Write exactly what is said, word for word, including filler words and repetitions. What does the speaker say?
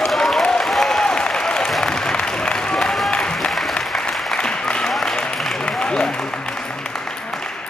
Yeah.